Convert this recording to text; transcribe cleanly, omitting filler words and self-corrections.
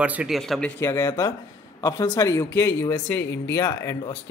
University establish किया गया था? Option are UK, USA, India and Australia.